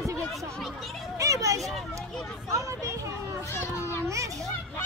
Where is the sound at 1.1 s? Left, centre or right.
Right.